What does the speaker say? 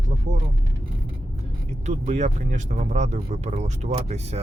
Світлофору. І тут би я б, звісно, вам радив би перелаштуватися.